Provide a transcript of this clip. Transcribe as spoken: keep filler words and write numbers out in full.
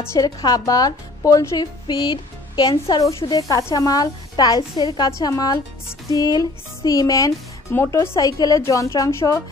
মাছের খাবার, poultry feed, cancer ওষুধের কাঁচামাল, টাইলসের কাঁচামাল, স্টিল, সিমেন্ট, মোটরসাইকেলের যন্ত্রাংশ।